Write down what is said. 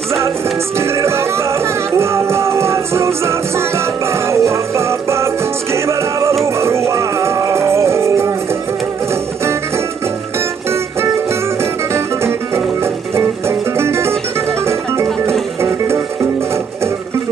Zap, skibidi-bop-bop, wow, wow, wow, zoo, zap, zoo, bop, bop, wop, bop, bop, skibba-dabba-doo-ba-doo, wow.